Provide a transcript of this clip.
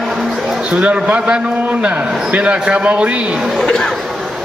So darpa tano na pinakamaori.